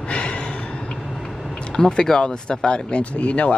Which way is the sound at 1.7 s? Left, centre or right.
Left.